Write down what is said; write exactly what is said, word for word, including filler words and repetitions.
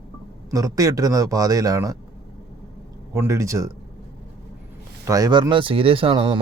നിർത്തിയിട്ടിരുന്ന പാതയിലാണ് കൊണ്ടിടിച്ചത്. ഡ്രൈവറിന് സീരിയസ് ആണെന്ന്.